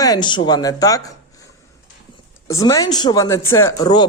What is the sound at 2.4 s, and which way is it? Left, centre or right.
A man's voice, centre.